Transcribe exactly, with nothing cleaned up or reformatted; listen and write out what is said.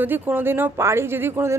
যদি কোনোদিনও পারি, যদি কোনোদিন।